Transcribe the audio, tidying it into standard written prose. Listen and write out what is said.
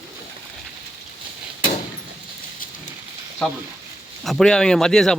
சாப்பிடுங்க. அப்படியே அவங்க மதிய சாப்பாடு.